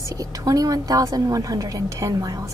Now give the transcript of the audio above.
See, 21,110 miles.